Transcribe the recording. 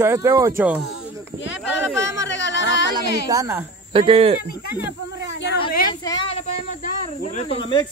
Este 8. Bien, pero lo podemos regalar a alguien. La mexicana. Es que Quiero ver. Sea, lo podemos dar. Un reto a la Mex.